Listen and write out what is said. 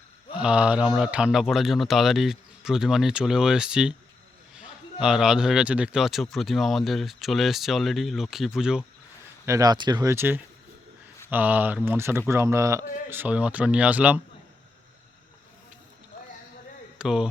আর আমরা ঠান্ডা পড়ার জন্য তাড়াতাড়ি প্রতিমা নিয়ে চলেও এসেছি। আর রাত হয়ে গেছে, দেখতে পাচ্ছ প্রতিমা আমাদের চলে এসেছে অলরেডি। লক্ষ্মী পুজো এটা আজকের হয়েছে। আর মনসা ঠাকুর আমরা সবেমাত্র নিয়ে আসলাম। তো।